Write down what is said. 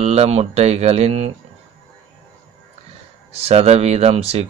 முட்டைகளின் சதவீதம்.